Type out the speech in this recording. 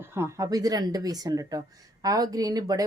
അപ്പോൾ ഇത് രണ്ട് പീസ് ഉണ്ട് കേട്ടോ. ആ ഗ്രീൻ ഇവിടെ.